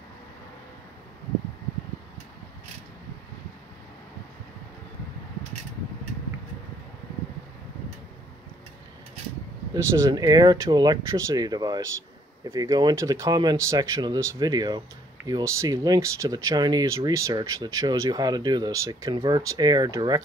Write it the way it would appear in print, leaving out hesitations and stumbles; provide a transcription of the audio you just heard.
This is an air to electricity device. If you go into the comments section of this video, you will see links to the Chinese research that shows you how to do this. It converts air directly.